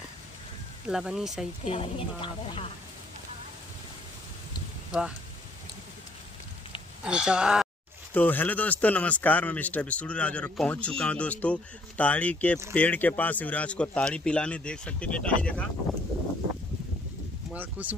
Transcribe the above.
लबनी सहित। बाप रे वाह। तो हेलो दोस्तों, नमस्कार, मैं मिस्टर विष्णु राज और पहुंच चुका हूं दोस्तों ताड़ी के पेड़ के पास युवराज को ताड़ी पिलाने। देख सकते बेटा, ये देखा।